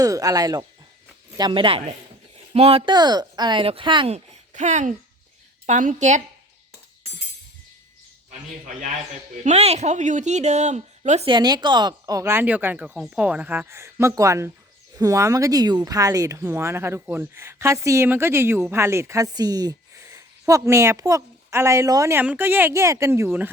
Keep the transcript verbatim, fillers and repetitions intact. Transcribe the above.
อะไรหรอก จำไม่ได้เลย มอเตอร์อะไรหรอกข้างข้าง ปั๊มแก๊ส วันนี้เขาย้ายไปเปิด ไม่เขาอยู่ที่เดิม รถเสียนี้ก็ออกออกร้านเดียวกันกับของพ่อนะคะ เมื่อก่อนหัวมันก็จะอยู่พาเลทหัวนะคะ ทุกคนคาซีมันก็จะอยู่พาเลทคาซี พวกแหนบพวกอะไรล้อเนี่ยมันก็แยกแยกกันอยู่นะคะ